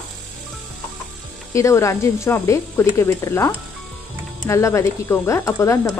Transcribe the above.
இதை ஒரு 5 நிமிஷம் அப்படியே கொதிக்க விட்டுறலாம். நல்லா வதக்கிக்கோங்க. அப்போ தான் இந்த